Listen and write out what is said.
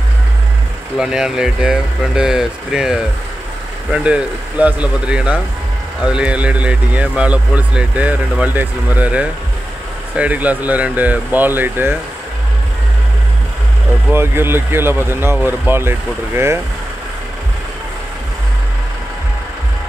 ஃபுல்லாக neon light, front screen, front கிளாஸில் பார்த்துட்டிங்கன்னா அதுலேயும் எல்இடி லைட்டிங்கு, மேலே police light, 2 multi axle mirror, side கிளாஸில் 2 பால் லைட்டு. அது போக கிரில்லு கீழே பார்த்தீங்கன்னா ஒரு பால் லைட் போட்டிருக்கு.